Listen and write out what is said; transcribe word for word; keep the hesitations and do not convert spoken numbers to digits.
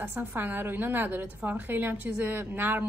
اصلا فنر و اینا نداره، اتفاقا خیلی هم چیز نرم.